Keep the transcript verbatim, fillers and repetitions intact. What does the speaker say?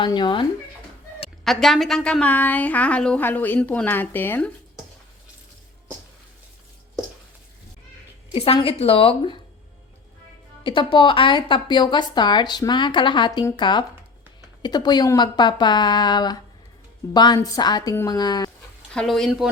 Onion. At gamit ang kamay, hahalu-haluin po natin. Isang itlog. Ito po ay tapioca starch, mga kalahating cup. Ito po yung magpapa-bond sa ating mga haluin po.